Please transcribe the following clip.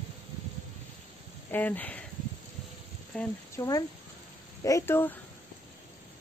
And keren, cuman ya itu.